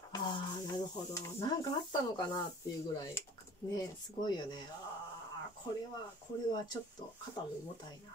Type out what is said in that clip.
ああ、なるほど。なんかあったのかなっていうぐらい。ね、すごいよね。ああ、これはちょっと肩も重たいな。